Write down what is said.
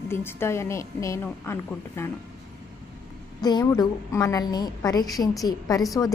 దించుతాయని నేను అనుకుంటున్నాను. దేవుడు మనల్ని పరీక్షించి పరిశోధించి.